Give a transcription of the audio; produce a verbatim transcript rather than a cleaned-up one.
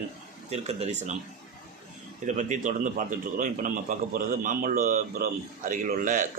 தீர்க்க தரிசனம், இதை பற்றி தொடர்ந்து பார்த்துட்ருக்குறோம். இப்போ நம்ம பார்க்க போகிறது மாமல்லபுரம் அருகில் உள்ள.